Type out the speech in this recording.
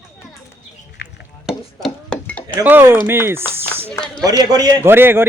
Oh, miss. গড়িয়ে, গড়িয়ে। গড়িয়ে, গড়িয়ে।